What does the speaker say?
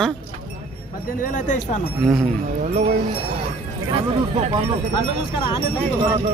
18,000 అయితే ఇస్తాను. పనులు చూసుకోరా, ఆనే చూసుకో.